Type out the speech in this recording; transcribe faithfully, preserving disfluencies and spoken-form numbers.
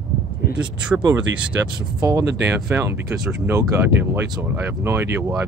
And just trip over these steps and fall in the damn fountain because there's no goddamn lights on. I have no idea why.